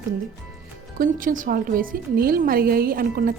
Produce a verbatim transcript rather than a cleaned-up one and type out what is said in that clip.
ఉంటుంది. కొంచెం సాల్ట్ వేసి నీళ్ళు మరిగాయి అనుకున్న.